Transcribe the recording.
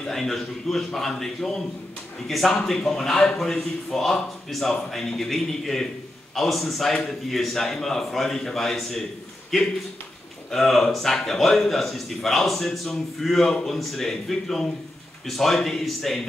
Einer strukturschwachen Region. Die gesamte Kommunalpolitik vor Ort, bis auf einige wenige Außenseiter, die es ja immer erfreulicherweise gibt, sagt jawohl, das ist die Voraussetzung für unsere Entwicklung. Bis heute ist der